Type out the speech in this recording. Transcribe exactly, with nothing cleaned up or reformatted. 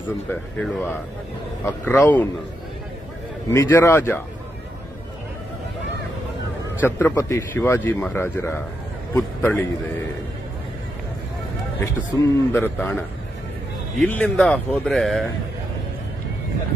ಅಂತ ಹೇಳುವ ಆ ಕ್ರೌನ್ ನಿಜರಾಜ ಛತ್ರಪತಿ ಶಿವಾಜಿ ಮಹಾರಾಜರ ಪುತ್ಥಳಿ ಇದೆ. ಎಷ್ಟು ಸುಂದರ ತಾಣ. ಇಲ್ಲಿಂದ ಹೋದ್ರೆ.